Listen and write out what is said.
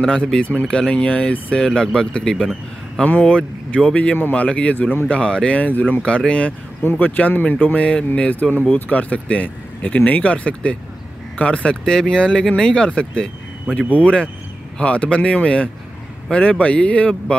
15 से 20 मिनट कह लें या इससे लगभग तकरीबन। हम वो जो भी ये ममालिक ये जुल्म ढहा रहे हैं, जुल्म कर रहे हैं, उनको चंद मिनटों में नेस्त व नबूद कर सकते हैं, लेकिन नहीं कर सकते। कर सकते भी हैं लेकिन नहीं कर सकते, मजबूर है, हाथ बंधे हुए हैं। अरे भाई ये।